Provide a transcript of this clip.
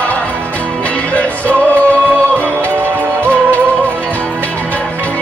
Y del sol.